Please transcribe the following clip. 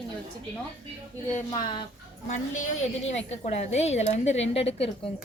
நீங்கள் வச்சுக்கணும். இது மண்லேயும் எதுலேயும் வைக்கக்கூடாது. இதில் வந்து 2 அடுக்கு இருக்கும்.